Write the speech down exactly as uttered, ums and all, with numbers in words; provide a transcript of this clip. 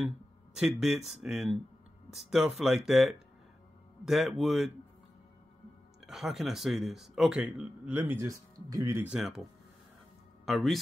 Tidbits and stuff like that that would, how can I say this? Okay, let me just give you the example. I recently